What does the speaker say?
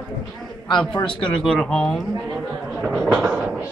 I'm first going to go to home.